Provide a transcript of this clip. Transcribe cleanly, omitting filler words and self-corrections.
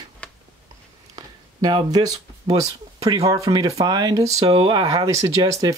Now this was pretty hard for me to find, so I highly suggest that if